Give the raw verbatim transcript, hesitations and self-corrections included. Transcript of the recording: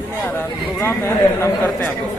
नहीं आ रहा, प्रोग्राम है लेकिन हम करते हैं।